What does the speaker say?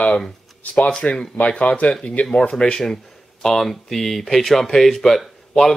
sponsoring my content. You can get more information on the Patreon page, but a lot of